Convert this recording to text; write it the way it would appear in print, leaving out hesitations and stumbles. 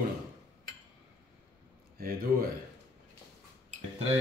1 e 2 e 3.